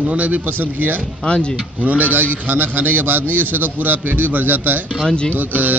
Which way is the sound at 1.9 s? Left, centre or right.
Right.